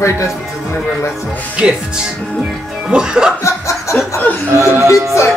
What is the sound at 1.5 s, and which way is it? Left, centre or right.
A man's voice, centre.